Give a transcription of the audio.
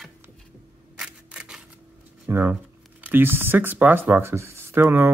You know, these 6 blast boxes, still no